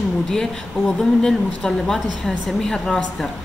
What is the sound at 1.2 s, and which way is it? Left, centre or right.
Speech, centre.